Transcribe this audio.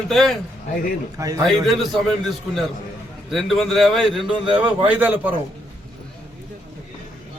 అంటే 5 ఏళ్ళు సమయం తీసుకున్నారు. 250 250 వాయిదాల పర్వం.